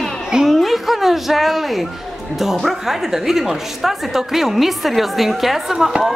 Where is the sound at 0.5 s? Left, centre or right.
Centre.